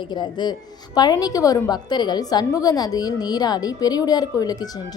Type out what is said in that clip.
பழனிக்கு வரும் பக்தர்கள் சண்முக நதியில் நீராடி பெருவுடையார் கோயிலுக்கு சென்று.